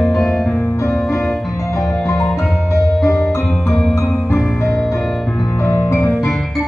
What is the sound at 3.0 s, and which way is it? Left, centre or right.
Music, centre.